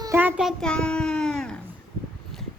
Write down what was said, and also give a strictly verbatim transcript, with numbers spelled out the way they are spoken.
จ้าจ้าจ้า